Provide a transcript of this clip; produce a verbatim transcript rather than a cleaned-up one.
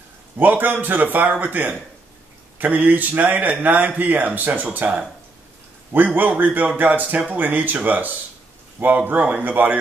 Welcome to The Fire Within, coming to you each night at nine p m Central Time. We will rebuild God's temple in each of us while growing the body.